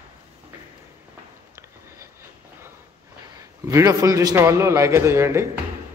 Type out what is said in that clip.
Video full చూసిన వాళ్ళు like అయితే చేయండి.